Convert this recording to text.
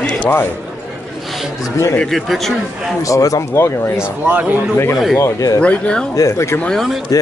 Why? Just be in it. A good picture? Oh, I'm vlogging right now. He's vlogging. Oh, no way. Making a vlog, yeah. Right now? Yeah. Like, am I on it? Yeah.